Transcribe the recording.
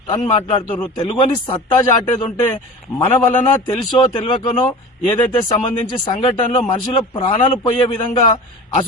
అని మాట్లాడుతున్నారు. తెలుగుని సత్తా చాటేది ఉంటే మన వలన తెలుసో తెలియకనో ఏదైతే సంబంధించి సంఘటనలో మనుషుల ప్రాణాలు పోయే విధంగా.